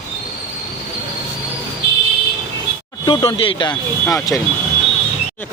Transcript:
228ஆ? ஆ, சரிம்மா.